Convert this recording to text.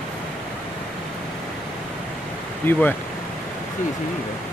Vivo è? Sì, sì, vivo.